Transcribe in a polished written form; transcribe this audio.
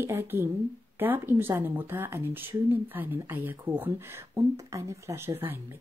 Er ging, gab ihm seine Mutter einen schönen feinen Eierkuchen und eine Flasche Wein mit.